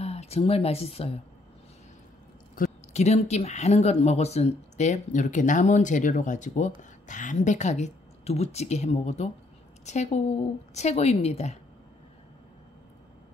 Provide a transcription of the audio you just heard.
정말 맛있어요. 그 기름기 많은 것 먹었을 때 이렇게 남은 재료로 가지고 담백하게 두부찌개 해 먹어도 최고 최고입니다.